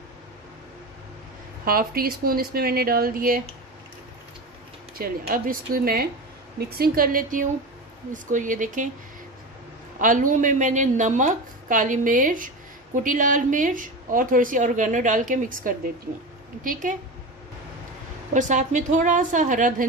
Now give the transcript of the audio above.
Half tea spoon इसमें मैंने डाल दिए। चलिए अब इसको मैं मिक्सिंग कर लेती हूँ। इसको ये देखें, आलू में मैंने नमक, काली मिर्च, कुटी लाल मिर्च और थोड़ी सी ऑर्गेनो डाल के मिक्स कर देती हूँ, ठीक है। और साथ में थोड़ा सा हरा धनिया।